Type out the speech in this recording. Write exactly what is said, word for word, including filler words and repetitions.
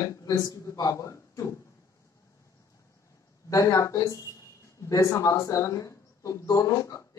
Raise to the power two. Then यहाँ पे base हमारा सेवन है, तो दोनों का।